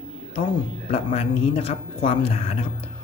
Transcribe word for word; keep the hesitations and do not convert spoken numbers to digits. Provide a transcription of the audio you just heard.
ต้องประมาณนี้นะครับ ความหนานะครับ